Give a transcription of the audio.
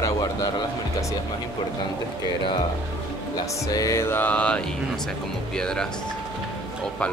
Para guardar las mercancías más importantes, que era la seda y no sé, como piedras ópalo.